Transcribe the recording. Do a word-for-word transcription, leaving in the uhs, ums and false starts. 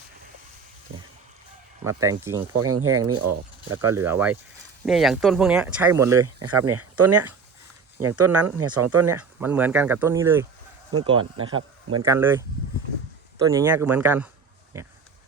เนี่ย มาแต่งกิ่งพวกแห้งๆนี่ออกแล้วก็เหลือไว้เนี่ยอย่างต้นพวกเนี้ยใช่หมดเลยนะครับเนี่ยต้นเนี้ยอย่างต้นนั้นเนี่ยสองต้นเนี้ยมันเหมือนกันกับต้นนี้เลยเมื่อก่อนนะครับ เหมือนกันเลย ต้นอย่างเงี้ยก็เหมือนกันเนี่ย